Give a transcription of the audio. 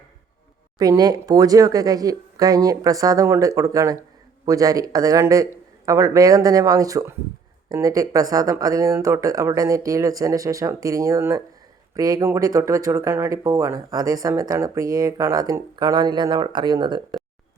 പിന്നെ പൂജയൊക്കെ കഴിഞ്ഞ് പ്രസാദം കൊണ്ട് കൊടുക്കുകയാണ് പൂജാരി. അത് കണ്ട് അവൾ വേഗം തന്നെ വാങ്ങിച്ചു. എന്നിട്ട് പ്രസാദം അതിൽ നിന്ന് തൊട്ട് അവളുടെ നെറ്റിയിൽ വെച്ചതിന് ശേഷം തിരിഞ്ഞു നിന്ന് പ്രിയയ്ക്കും കൂടി തൊട്ട് വെച്ച് കൊടുക്കാൻ വേണ്ടി പോവുകയാണ്. അതേ സമയത്താണ് പ്രിയയെ കാണാനില്ല എന്നവൾ അറിയുന്നത്.